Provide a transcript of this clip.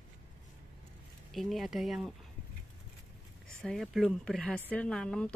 Ini ada yang saya belum berhasil nanam.